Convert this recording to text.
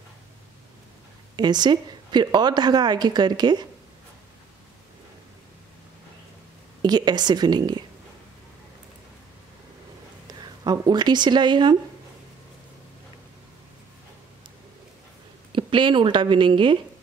ऐसे, फिर और धागा आगे करके ये ऐसे बुनेंगे। अब उल्टी सिलाई हम ये प्लेन उल्टा बुनेंगे।